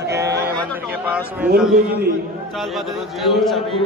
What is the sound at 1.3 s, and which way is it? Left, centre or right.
Speech, centre.